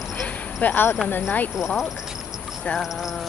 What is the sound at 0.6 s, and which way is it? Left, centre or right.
Speech, left.